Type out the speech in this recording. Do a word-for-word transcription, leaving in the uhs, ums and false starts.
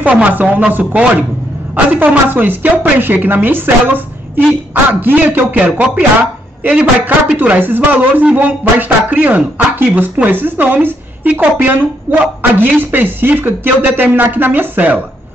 Informação ao nosso código, as informações que eu preenchi aqui nas minhas células e a guia que eu quero copiar, ele vai capturar esses valores e vão, vai estar criando arquivos com esses nomes e copiando a guia específica que eu determinar aqui na minha célula.